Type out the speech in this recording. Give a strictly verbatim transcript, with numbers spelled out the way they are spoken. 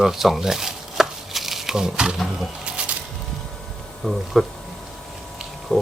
เราส่องได้ กล้องเดี๋ยวผมดูก่อน เออก็